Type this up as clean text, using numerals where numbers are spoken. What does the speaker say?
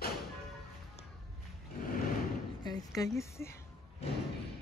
Guys, can you see?